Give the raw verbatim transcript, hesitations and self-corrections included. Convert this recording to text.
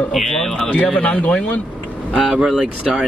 A vlog? Do you have an ongoing one? Uh, we're like starting.